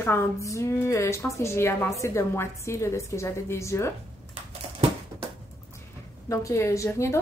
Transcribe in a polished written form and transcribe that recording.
Rendu, je pense que j'ai avancé de moitié là, de ce que j'avais déjà. Donc, j'ai rien d'autre.